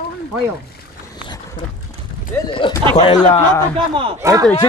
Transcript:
Oye. Este bichito.